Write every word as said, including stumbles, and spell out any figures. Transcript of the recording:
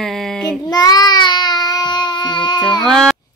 Good night. See you tomorrow.